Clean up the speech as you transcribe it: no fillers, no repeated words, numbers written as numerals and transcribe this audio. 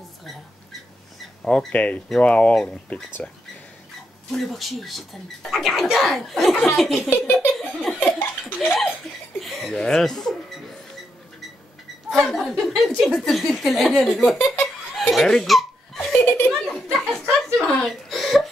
Okay, you are all in picture. قول له بخشيش. قعدان. Yes. شوف تبديلة العينين. Very good. تحت خشمك.